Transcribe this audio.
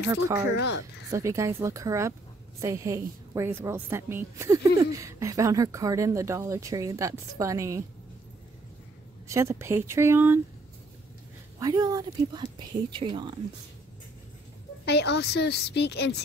Her card. Her up. So if you guys look her up, say, hey, Raees World sent me. I found her card in the Dollar Tree. That's funny. She has a Patreon? Why do a lot of people have Patreons? I also speak and